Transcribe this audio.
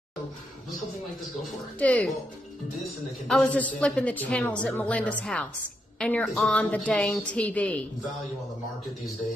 What's something like this go for? Dude, I was just flipping the channels at Melinda's house, and you're on the dang TV. Value on the market these days.